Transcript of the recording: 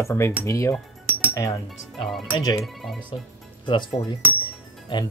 For maybe Meteo and Jade, obviously, because that's 40. And